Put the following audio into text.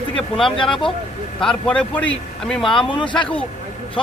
থেকে প্রণাম জানাবো। তারপরে পরেই আমি মা মনসাকেও।